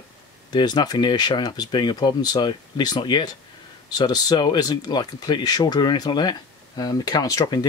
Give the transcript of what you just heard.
There's nothing there showing up as being a problem, so at least not yet. So the cell isn't like completely shorted or anything like that. The current's dropping